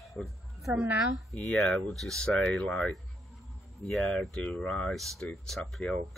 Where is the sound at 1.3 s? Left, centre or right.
Centre.